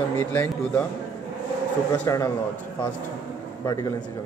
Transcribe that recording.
Midline to the suprasternal notch, first vertical incision.